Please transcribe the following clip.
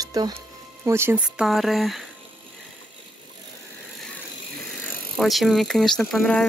Что очень старые. Очень мне, конечно, понравилось.